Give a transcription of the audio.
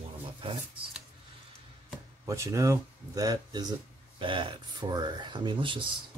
One of my packs. But you know, that isn't bad for, I mean, let's just